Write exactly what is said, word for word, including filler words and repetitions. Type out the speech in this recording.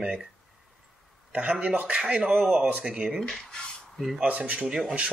Remake. Da haben die noch keinen Euro ausgegeben mhm. aus dem Studio und schon